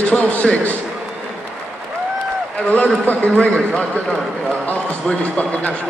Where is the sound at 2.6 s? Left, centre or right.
Left.